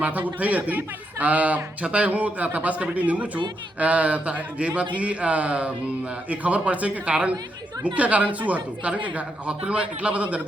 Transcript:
માથાકૂટ થઈ હતી. છતાંય હું તપાસ કમિટી નીમું છું, જેમાંથી એ ખબર પડશે કે મુખ્ય કારણ શું હતું, કારણ કે હોસ્પિટલમાં એટલા બધા દર્દી.